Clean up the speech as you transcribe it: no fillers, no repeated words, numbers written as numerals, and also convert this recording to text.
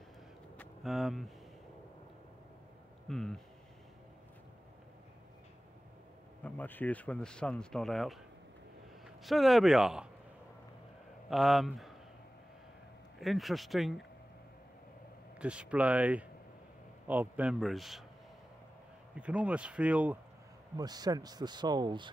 Not much use when the sun's not out. So there we are. Interesting display of memories. You can almost feel, almost sense the souls.